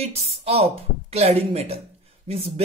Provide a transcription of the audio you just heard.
Of cladding metal means.